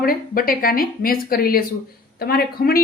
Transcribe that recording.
આપણે બટેકાને મેશ કરી લેશું. તમારે ખમણી.